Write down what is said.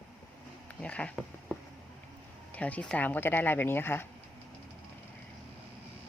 นะคะ แถวที่3ก็จะได้ลายแบบนี้นะคะ